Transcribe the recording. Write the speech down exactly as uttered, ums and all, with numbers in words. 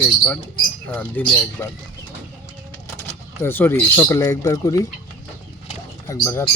একবার, দিনে একবার, সরি সকালে একবার করি, একবার রাতে।